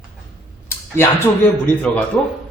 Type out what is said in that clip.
이 안쪽에 물이 들어가도